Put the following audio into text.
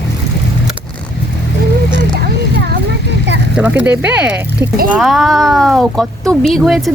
তোমাকে দেবে ঠিক। ওয়াও, কত বিগ হয়েছে।